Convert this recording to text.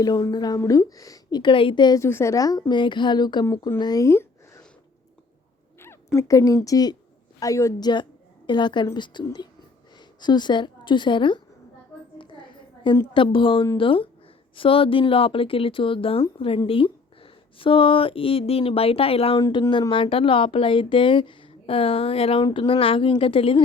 ఉన్న రాముడు. ఇక్కడైతే చూసారా మేఘాలు కమ్ముకున్నాయి. ఇక్కడి నుంచి అయోధ్య ఇలా కనిపిస్తుంది. చూసారా ఎంత బాగుందో. సో దీని లోపలికి వెళ్ళి చూద్దాం రండి. సో దీని బయట ఇలా ఉంటుందన్నమాట. లోపల అయితే ఎలా ఉంటుందో నాకు ఇంకా తెలియదు.